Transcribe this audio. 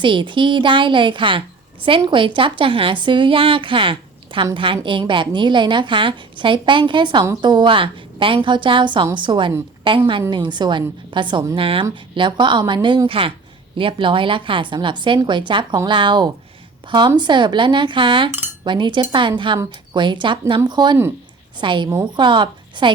4 ที่ได้เลยค่ะ เส้นก๋วยจั๊บจะหาซื้อยากค่ะทำทานเองแบบนี้เลยนะคะ ใช้แป้งแค่ 2 ตัว แป้งข้าวเจ้า 2 ส่วน แป้งมัน 1 ส่วน ผสมน้ำแล้วก็เอามานึ่งค่ะ เรียบร้อยแล้วค่ะสำหรับเส้นก๋วยจั๊บของเรา พร้อมเสิร์ฟแล้วนะคะ วันนี้เจ๊ปานทำก๋วยจั๊บน้ำข้น ใส่หมูกรอบใส่